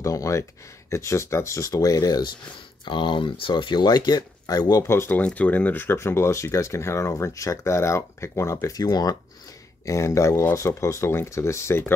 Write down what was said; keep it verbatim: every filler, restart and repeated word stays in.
Don't like. It's just, that's just the way it is. Um, so if you like it, I will post a link to it in the description below so you guys can head on over and check that out. Pick one up if you want. And I will also post a link to this Seiko.